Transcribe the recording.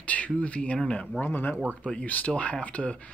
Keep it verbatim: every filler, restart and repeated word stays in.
To the internet. We're on the network, but you still have to